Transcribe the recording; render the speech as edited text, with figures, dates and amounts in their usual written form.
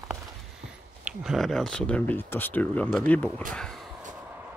Här är alltså den vita stugan där vi bor.